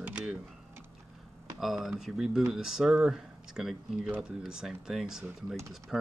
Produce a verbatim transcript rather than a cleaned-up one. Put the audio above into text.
Do. Uh, and if you reboot the server, it's gonna you'll have to do the same thing. So to make this permanent.